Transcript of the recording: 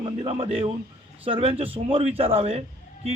मंदिरामध्ये येऊन सर्वांच्या समोर विचारावे की.